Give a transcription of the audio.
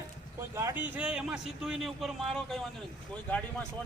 કોઈ ગાડી છે એમાં સીધું એની ઉપર મારો, કંઈ વાંધો નહીં. કોઈ ગાડીમાં શોર્ટ.